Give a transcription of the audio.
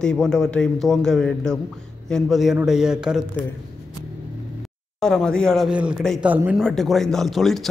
போன்றவற்றையும் துவங்க வேண்டும் என்பது என்னுடைய கருத்து. மின்சாரம் அதிக அளவில் கிடைத்தால், மின்வெட்டு குறைந்தால் தொழிற்சாலை.